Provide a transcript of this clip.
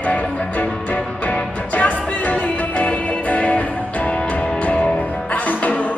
Just believe it. I.